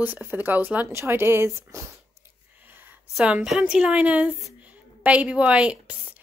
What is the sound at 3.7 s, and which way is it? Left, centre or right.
A woman's voice, centre.